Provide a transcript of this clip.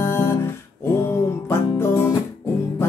Un pato.